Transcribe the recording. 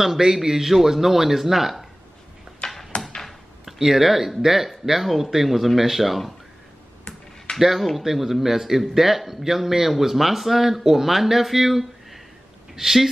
Some baby is yours, knowing it's not. Yeah, that whole thing was a mess, y'all. That whole thing was a mess. If that young man was my son or my nephew, she